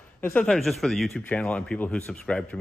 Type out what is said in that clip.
And sometimes just for the YouTube channel and people who subscribe to me.